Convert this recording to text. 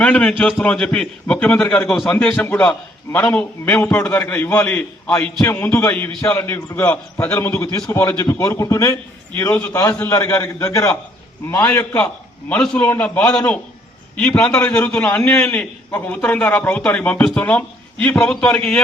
Demand మేము చేస్తున్నాం అని చెప్పి ముఖ్యమంత్రి గారికి ఒక సందేశం కూడా మేము 31 తారీఖున ఇవ్వాలి. ఆ ఇచ్చే ముందుగా ఈ విషయాలన్నీ కూడా ప్రజల ముందుకు తీసుకుపోవాలని చెప్పి కోరుకుంటూనే ఈ రోజు తహసీల్దార్ గారి దగ్గర మా యొక్క మనసులో ఉన్న బాధను, ఈ ప్రాంతానికి జరుగుతున్న అన్యాయాన్ని ఒక ఉత్తరం ద్వారా ప్రభుత్వానికి పంపిస్తున్నాం. ఈ ప్రభుత్వానికి ఏ